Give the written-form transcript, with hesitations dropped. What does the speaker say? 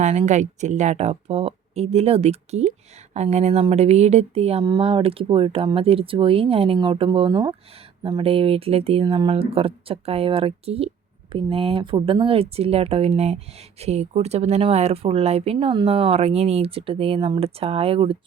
ഞാനും കഴിച്ചില്ല കേട്ടോ. അപ്പോൾ ഇതിലൊതുക്കി. അങ്ങനെ നമ്മുടെ വീടെത്തി. അമ്മ അവിടേക്ക് പോയിട്ടോ. അമ്മ തിരിച്ചു പോയി, ഞാനിങ്ങോട്ടും പോന്നു. നമ്മുടെ വീട്ടിലെത്തി നമ്മൾ കുറച്ചൊക്കെ അയവിറക്കി. പിന്നെ ഫുഡൊന്നും കഴിച്ചില്ല കേട്ടോ. പിന്നെ ഷേക്ക് കുടിച്ചപ്പോൾ തന്നെ വയറ് ഫുള്ളായി. പിന്നെ ഒന്ന് ഉറങ്ങി നീച്ചിട്ട് ദേ നമ്മുടെ ചായ കുടിച്ചു.